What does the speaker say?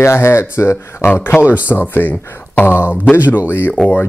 I had to color something digitally or